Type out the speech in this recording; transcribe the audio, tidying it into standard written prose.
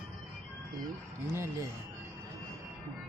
Ine le.